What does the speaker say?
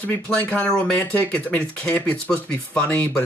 To be playing kind of romantic. I mean, it's campy. It's supposed to be funny, but